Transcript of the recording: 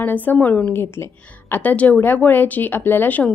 असं मळून घेतले. आता जेवढ्या गोळ्याची आपल्याला.